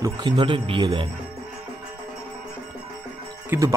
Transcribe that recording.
লক্ষিন্দরের বিয়ে দেন। কিন্তু